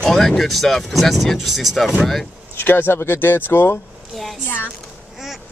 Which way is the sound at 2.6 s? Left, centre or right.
Left.